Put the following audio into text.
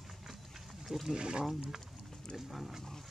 ទូម្ដងដែលបានអត់។